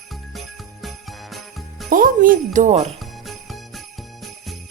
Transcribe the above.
Помідор.